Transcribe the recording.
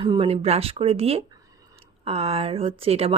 মানে ব্রাশ করে দিয়ে আর হচ্ছে এটা।